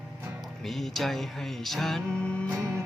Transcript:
มีใจให้ฉัน